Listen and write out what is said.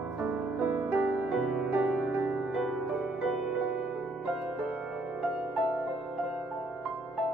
(no speech)